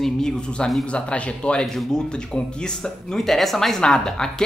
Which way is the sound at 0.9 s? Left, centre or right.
Left.